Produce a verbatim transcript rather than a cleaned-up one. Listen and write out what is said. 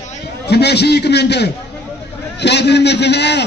खामोशी एक मिनट। चौधरी मुर्तजा।